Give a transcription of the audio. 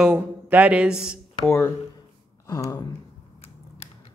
So that is, or